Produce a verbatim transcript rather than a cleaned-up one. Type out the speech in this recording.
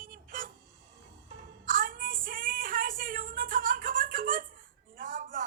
Benim kız. Anne şey, her şey yolunda, tamam, kapat kapat. Mine abla.